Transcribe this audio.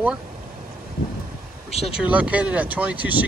We're centrally located at 22